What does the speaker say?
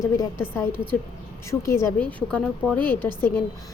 যাবে, এটা একটা সাইড হচ্ছে শুকিয়ে যাবে। শুকানোর পরে এটার সেকেন্ড।